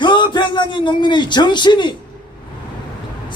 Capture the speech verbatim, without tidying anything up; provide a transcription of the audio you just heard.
그 백랑이 농민의 정신이.